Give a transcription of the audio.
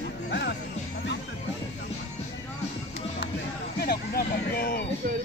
Genda kunamba yo.